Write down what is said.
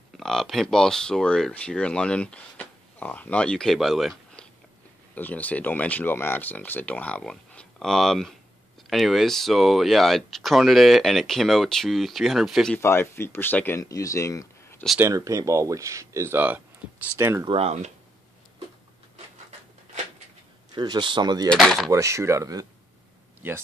Paintball store here in London. Not UK, by the way. I was going to say don't mention about my accent because I don't have one. Anyways, so yeah, I chronoed it and it came out to 355 feet per second using the standard paintball, which is a standard round. Here's just some of the ideas of what I shoot out of it. Yes.